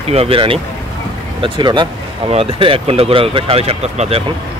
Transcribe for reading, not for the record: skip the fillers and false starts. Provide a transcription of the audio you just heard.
কিমা বিরিয়ানি, ওটা ছিল না। আমাদের 1 ঘন্টা ঘোরা ঘুরে 7:30 বাজে এখন।